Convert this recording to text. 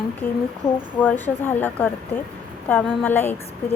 की मी खूप वर्ष झालं करते, त्यामुळे मला एक्सपिरियन्स.